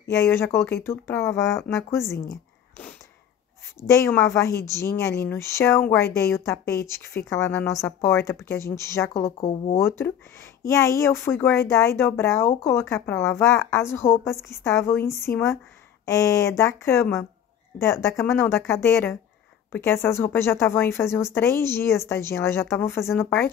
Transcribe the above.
E aí eu já coloquei tudo pra lavar na cozinha. Dei uma varridinha ali no chão, guardei o tapete que fica lá na nossa porta, porque a gente já colocou o outro. E aí eu fui guardar e dobrar ou colocar pra lavar as roupas que estavam em cima da cama. Da cama não, da cadeira. Porque essas roupas já estavam aí fazia uns 3 dias, tadinha. Elas já estavam fazendo parte.